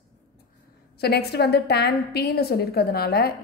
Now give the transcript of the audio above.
So next வந்து tan pன்னு சொல்லியிருக்கிறதுனால.